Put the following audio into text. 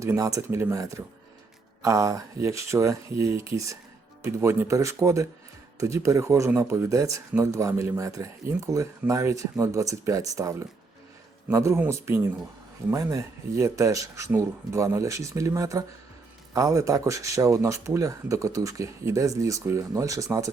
12 мм. А якщо є якісь підводні перешкоди, тоді переходжу на повідець 0,2 мм, інколи навіть 0,25 ставлю. На другому спінінгу в мене є теж шнур 2,06 мм, але також ще одна шпуля до катушки йде з ліскою 0,16.